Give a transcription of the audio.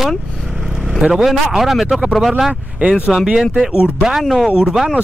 Pero bueno, ahora me toca probarla en su ambiente urbano.